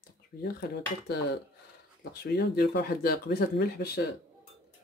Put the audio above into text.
شوية، نخليوها تطلق شوية، ونديرو فيها واحد قبيصه الملح باش.